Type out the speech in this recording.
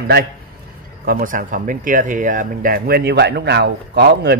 Đây. Còn một sản phẩm bên kia thì mình để nguyên như vậy, lúc nào có người.